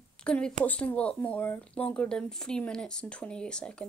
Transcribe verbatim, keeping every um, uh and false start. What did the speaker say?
Gonna be posting a lot more, longer than three minutes and twenty-eight seconds.